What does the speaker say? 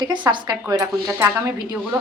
Subscribe করে রাখুন যাতে আগামী ভিডিওগুলো।